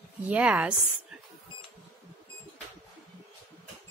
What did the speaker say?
Yes.